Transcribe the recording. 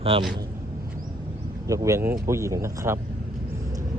ห้าม ยกเว้นผู้หญิงนะครับ